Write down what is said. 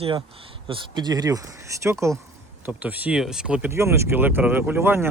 Підігрів стекол, тобто всі склопідйомнички, електрорегулювання.